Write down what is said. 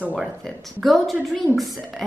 Worth it. Go to drinks.